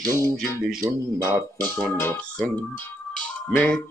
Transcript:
Jaune, gilet jaune, Macron ton heure sonne. Mais.